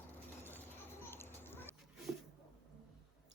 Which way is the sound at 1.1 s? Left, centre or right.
Centre.